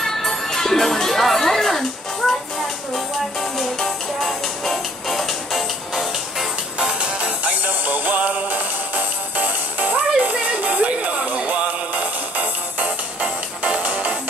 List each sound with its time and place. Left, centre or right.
0.0 s music: centre
2.9 s music: centre
7.2 s music: right